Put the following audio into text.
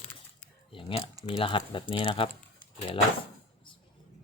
อย่างเงี้ยมีรหัสแบบนี้นะครับเหรียญละ